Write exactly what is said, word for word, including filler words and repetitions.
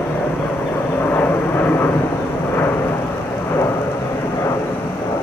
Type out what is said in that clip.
(no speech)